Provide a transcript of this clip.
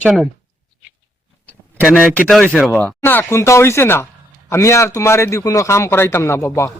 শোনেন। কেনে, কিতা হইছে রে বা? না, কুনতা অইছে না। আমি আর তুমারে দি কুনু কাম করাইতাম না বাবা।